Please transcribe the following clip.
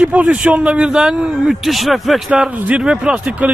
İki pozisyonda birden müthiş refleksler. Zirve Plastik.